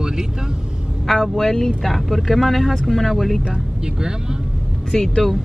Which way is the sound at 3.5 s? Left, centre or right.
Centre.